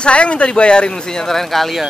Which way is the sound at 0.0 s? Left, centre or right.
Left.